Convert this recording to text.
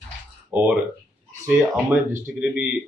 और ସେ ଆମେ ଡିଷ୍ଟ୍ରିକ୍ଟରେ ବି।